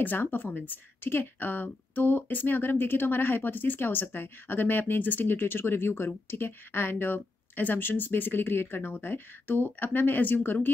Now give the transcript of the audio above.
Exam performance. ठीक है, तो इसमें अगर हम देखें तो हमारा हाइपोथेसिस क्या हो सकता है, अगर मैं अपने एग्जिस्टिंग लिटरेचर को रिव्यू करूँ, ठीक है, and assumptions basically create करना होता है, तो अपना मैं एज्यूम करूँ कि।